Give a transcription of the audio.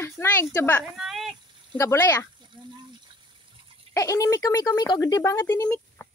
Naik coba. Naik. Nggak boleh ya? Ini Miko, Miko, Miko gede banget ini Mik.